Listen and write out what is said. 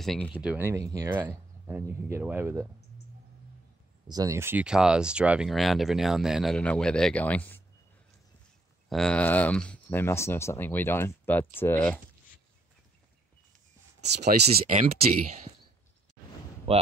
I think you could do anything here, eh? And you can get away with it. There's only a few cars driving around every now and then. I don't know where they're going. They must know something we don't, but this place is empty. Well,